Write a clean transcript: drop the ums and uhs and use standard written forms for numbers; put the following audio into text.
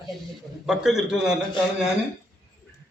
Bucket ഇട്ടു എന്ന് പറഞ്ഞിട്ടാണ് ഞാൻ.